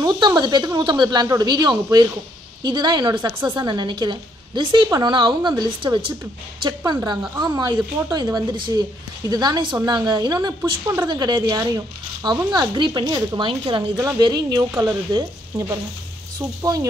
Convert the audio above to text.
150 பேத்துக்கு 150 பிளான்ட்டோட வீடியோ அவங்க போயிருக்கும். இதுதான் என்னோட சக்ஸஸாக நான் நினைக்கிறேன். ரிசீவ் பண்ணோன்னா அவங்க அந்த லிஸ்ட்டை வச்சு செக் பண்ணுறாங்க. ஆமாம், இது போட்டோம், இது வந்துடுச்சு, இதுதானே சொன்னாங்க. இன்னொன்று புஷ் பண்ணுறதும் கிடையாது யாரையும், அவங்க அக்ரி பண்ணி அதுக்கு வாங்கிக்கிறாங்க. இதெல்லாம் very new colour. இது இங்கே பாருங்கள், சூப்பர்.